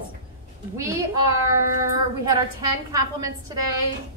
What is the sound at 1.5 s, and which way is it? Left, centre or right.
A woman's voice, centre.